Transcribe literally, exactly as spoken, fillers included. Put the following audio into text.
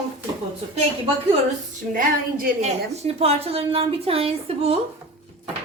Tripodu. Peki, bakıyoruz şimdi, hemen inceleyelim. Evet, şimdi parçalarından bir tanesi bu.